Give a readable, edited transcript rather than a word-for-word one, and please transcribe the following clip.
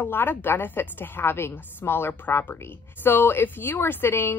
A lot of benefits to having smaller property. So if you are sitting